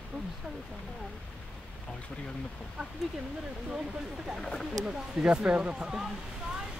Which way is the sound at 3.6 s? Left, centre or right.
Centre.